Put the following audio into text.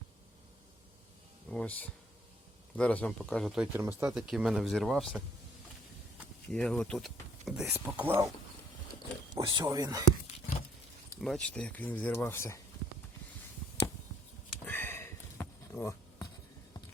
Ось. Зараз вам покажу той термостат, який в мене взірвався. Я його тут десь поклав. Ось він. Бачите, як він взірвався. О.